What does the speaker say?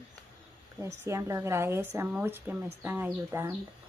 Pues siempre agradezco mucho que me están ayudando.